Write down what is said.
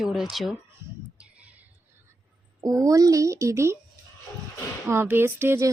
చూడొచ్చు. ఓన్లీ ఇది వేస్టేజ్.